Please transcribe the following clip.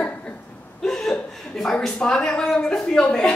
If I respond that way, I'm going to feel bad.